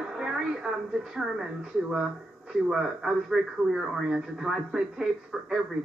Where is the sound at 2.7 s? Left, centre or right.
Centre.